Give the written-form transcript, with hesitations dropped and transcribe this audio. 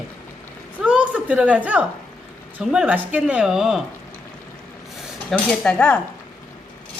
쏙쏙 들어가죠? 정말 맛있겠네요. 여기에다가.